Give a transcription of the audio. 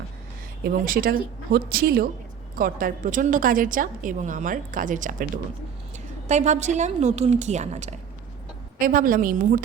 এবং সেটা হচ্ছিল কর্তার প্রচণ্ড কাজের চাপ এবং আমার কাজের চাপের দরুন। তাই ভাবছিলাম নতুন কি আনা যায়। তাই ভাবলাম এই মুহূর্তে।